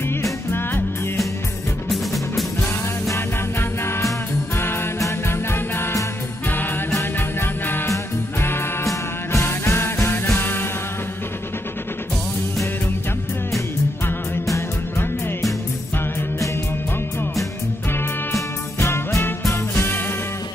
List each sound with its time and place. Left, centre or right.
0.5 s music: left
3.2 s music: left
7.0 s music: left
18.3 s music: left
19.5 s music: left